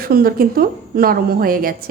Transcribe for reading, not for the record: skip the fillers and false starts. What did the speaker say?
সুন্দর কিন্তু নরম হয়ে গেছে।